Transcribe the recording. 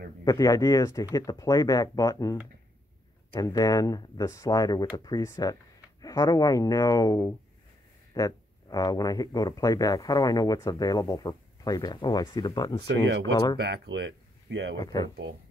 But the idea is to hit the playback button and then the slider with the preset. How do I know that when I go to playback, how do I know what's available for playback? Oh, I see the buttons change color. What's backlit? Yeah, with purple.